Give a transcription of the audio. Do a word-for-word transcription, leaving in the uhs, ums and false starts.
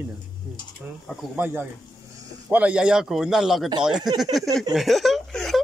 အခုကမရရကွာလာရရကိုနတ်လာကတော့။